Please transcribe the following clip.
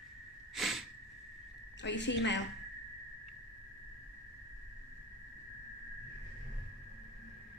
Are you female?